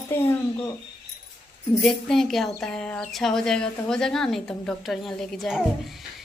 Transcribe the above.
हैं उनको देखते हैं क्या होता है, अच्छा हो जाएगा तो हो जाएगा, नहीं तो हम डॉक्टर यहाँ लेके जाएंगे।